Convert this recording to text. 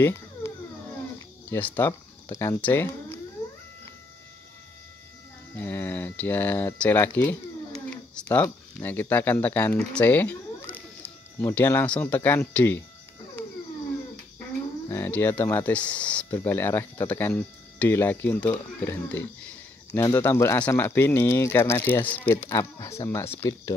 Dia stop, tekan C. Nah, dia C lagi, stop. Nah, kita akan tekan C, kemudian langsung tekan D. Nah, dia otomatis berbalik arah, kita tekan D lagi untuk berhenti. Nah, untuk tombol A sama B ini karena dia speed up sama speed down.